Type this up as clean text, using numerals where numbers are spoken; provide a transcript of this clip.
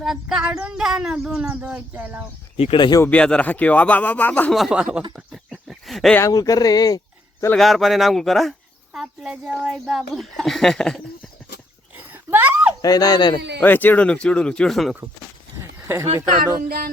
काढून द्या ना, धुणं धुवायचं लाव. इकडं हे बिया जरा हाके. बाबा बाबा बाबा बाबा, ए आंघोळ कर रे, चल गार पाण्याने आंघोळ करा. आपला जवाई बाबू. ए नाही नाही नाही. ओय, चिडू नको, चिडू नको, चिडू नको मित्रांनो. काढून द्या.